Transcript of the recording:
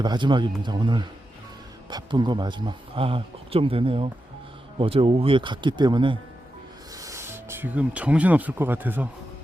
마지막입니다. 오늘 바쁜 거 마지막. 아, 걱정되네요. 어제 오후에 갔기 때문에 지금 정신없을 것 같아서.